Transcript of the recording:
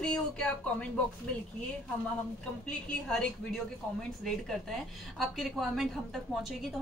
Free होके आप comment box में लिखिए, हम कंप्लीटली हर एक वीडियो के कमेंट्स रीड करते हैं। आपकी रिक्वायरमेंट हम तक पहुंचेगी तो।